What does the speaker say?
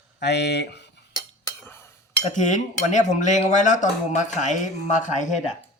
ไอ้ กระถินวันนี้ผมเลงเอาไว้แล้วตอนผมมาขายเห็ดอ่ะ